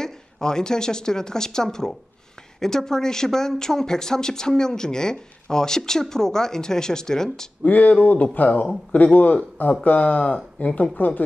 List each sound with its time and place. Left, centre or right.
0.0 s speech: centre
7.6 s a man's voice: left